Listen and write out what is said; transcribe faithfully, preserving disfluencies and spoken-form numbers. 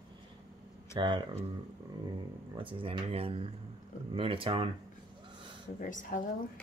Got, um, what's his name again? Lunatone. Reverse Holo.